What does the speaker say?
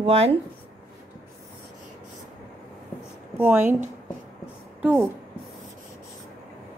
1.2.